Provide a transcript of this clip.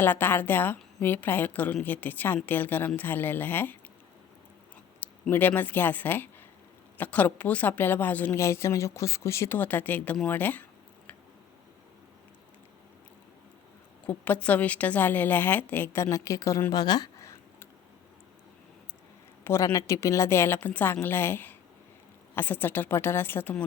आता अर्ध्या मी फ्राय करून घेते. छान तेल गरम झालेलं आहे, मिडियमच गॅस आहे. तर खरपूस आपल्याला भाजून घ्यायचं, म्हणजे खुसखुशीत होतात एकदम वड्या. खूपच चविष्ट झालेल्या आहेत, एकदा नक्की करून बघा. पोरांना टिफिनला द्यायला पण चांगलं आहे. असं चटरपटर असलं तर.